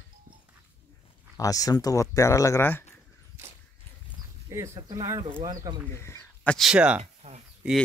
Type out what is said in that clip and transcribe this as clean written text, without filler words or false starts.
आश्रम तो बहुत प्यारा लग रहा है। ये सत्यनारायण भगवान का मंदिर है। अच्छा, हाँ। ये।